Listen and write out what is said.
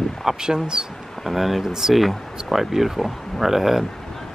Options, and then you can see it's quite beautiful right ahead.